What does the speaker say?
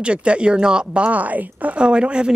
That you're not by. Uh-oh, I don't have any.